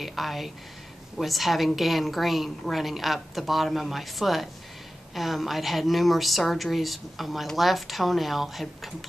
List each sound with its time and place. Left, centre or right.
0.0 s speech: centre